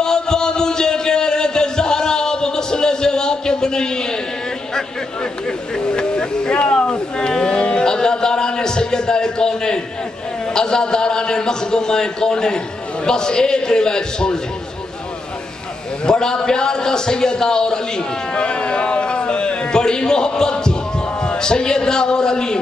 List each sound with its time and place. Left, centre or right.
0.0 s a sound: left
5.8 s a man's voice: left
6.5 s speech: left
7.2 s a man's voice: left
16.1 s a man's voice: left
18.4 s a sound: left
21.2 s music: left